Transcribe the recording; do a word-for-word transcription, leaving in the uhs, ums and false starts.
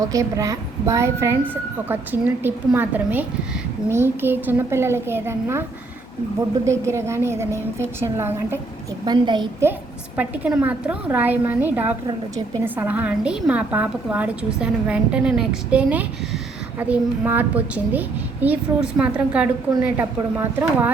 Okay బ్రా bye friends. ఒక చిన్న టిప్ మాత్రమే, మీకు చిన్నపిల్లలకి ఏదన్నా బొడ్డు దగ్గర కానీ ఏదైనా ఇన్ఫెక్షన్ లాగా అంటే ఇబ్బంది అయితే స్ఫటికను మాత్రం రాయమని డాక్టర్లు చెప్పిన సలహా అండి. మా పాపకు వాడి చూశాను, వెంటనే నెక్స్ట్ డేనే అది మార్పు వచ్చింది. ఈ ఫ్రూట్స్ మాత్రం కడుక్కునేటప్పుడు మాత్రం.